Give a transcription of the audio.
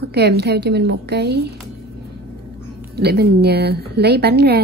Có kèm theo cho mình một cái để mình lấy bánh ra.